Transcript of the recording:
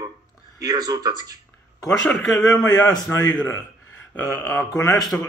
i rezultatski. Košarka je veoma jasna igra. Ako nešto